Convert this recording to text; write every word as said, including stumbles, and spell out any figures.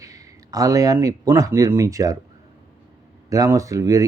ఆలయాన్ని పునఃనిర్మించారు గ్రామస్తులు. వీరి.